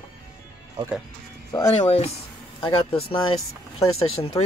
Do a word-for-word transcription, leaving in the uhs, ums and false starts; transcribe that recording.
Okay. So anyways, I got this nice PlayStation three.